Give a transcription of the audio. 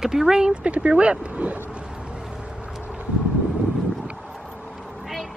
Pick up your reins, pick up your whip.